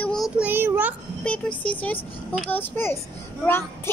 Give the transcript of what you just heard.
Will play rock, paper, scissors. Who goes first? Rock,